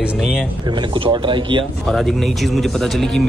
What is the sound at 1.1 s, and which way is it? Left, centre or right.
Speech, centre.